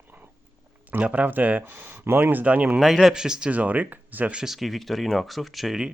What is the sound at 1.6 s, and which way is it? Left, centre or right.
Speech, right.